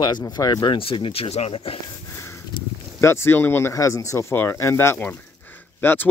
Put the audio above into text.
Plasmafire burn signatures on it. That's the only one that hasn't so far, and that one. That's